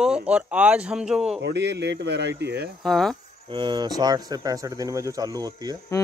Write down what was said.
और आज हम जो थोड़ी ये लेट वैरायटी है, हाँ, 60 से 65 दिन में जो चालू होती है।